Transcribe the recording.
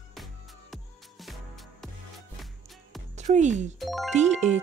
3.